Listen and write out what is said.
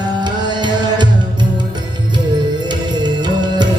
Narayan Muni Dev.